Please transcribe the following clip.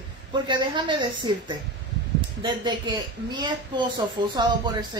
Porque déjame decirte, desde que mi esposo fue usado por el Señor,